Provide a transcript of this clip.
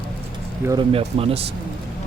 Yorum yapmanız.